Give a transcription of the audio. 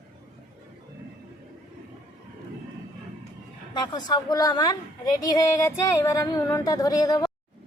দেখো সবগুলো আমার রেডি হয়ে গেছে। এবার আমি উনুনটা ধরিয়ে দেবো।